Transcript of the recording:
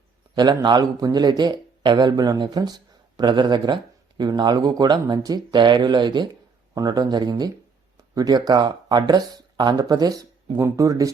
ఇలా 4 పుంజులు అయితే అవైలబుల్ ఉన్నాయి ఫ్రెండ్స్ బ్రదర్ దగ్గర. ఇవి 4 కూడా మంచి తయారీలో అయితే ఉండటం జరిగింది. వీటి యొక్క అడ్రస్ ఆంధ్రప్రదేశ్ గుంటూరు.